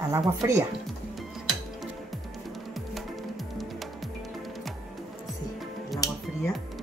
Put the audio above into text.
Al agua fría. Sí, al agua fría.